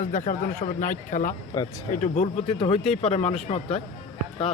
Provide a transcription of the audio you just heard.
দেখার জন্য সবাই নাইট খেলা। আচ্ছা। একটু ভুল প্রতি তো হইতেই পারে মানুষ মাত্রায়। তা।